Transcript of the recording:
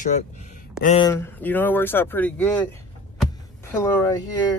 Truck. And you know, it works out pretty good. Pillow right here.